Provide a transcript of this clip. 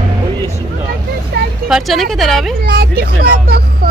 Parça ne kadar abi?